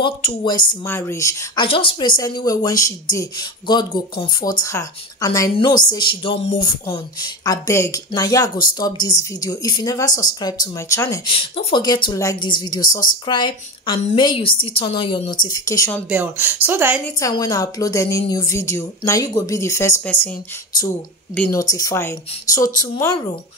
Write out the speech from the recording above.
Work towards marriage. I just pray say anywhere when she dey, God go comfort her. And I know say she don move on. Abeg, na here I go stop this video. If you never subscribe to my channel, don't forget to like this video, subscribe, and may you still turn on your notification bell so that anytime when I upload any new video, now you go be the first person to be notified. So tomorrow,